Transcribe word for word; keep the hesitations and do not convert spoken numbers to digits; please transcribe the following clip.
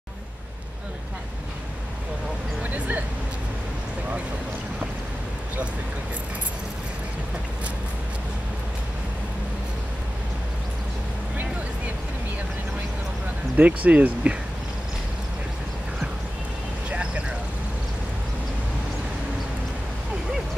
Oh, the cat. What is it? Just a cricket. Ringo is the epitome of an annoying little brother. Dixie is Jacking her up.